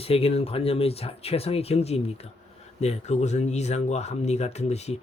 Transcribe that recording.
세계는 관념의 최상의 경지입니까? 네, 그곳은 이상과 합리 같은 것이.